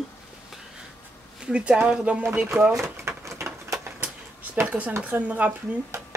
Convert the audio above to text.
Plus tard dans mon décor. J'espère que ça ne traînera plus.